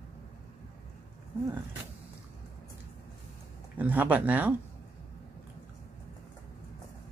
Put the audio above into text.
And how about now?